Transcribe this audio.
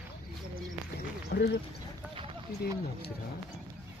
అరే, ఇదేం?